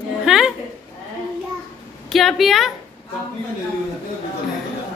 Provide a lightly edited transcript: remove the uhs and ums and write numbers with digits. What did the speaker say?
हैं? क्या पिया?